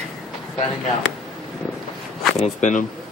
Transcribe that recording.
Signing out. Someone spin them.